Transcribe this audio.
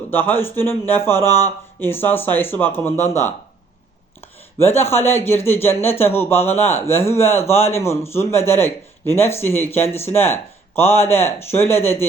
Daha üstünüm nefara insan sayısı bakımından da. Ve dehale girdi cennetehu bağına ve huve zalimun zulmederek li nefsihi kendisine. Kale şöyle dedi.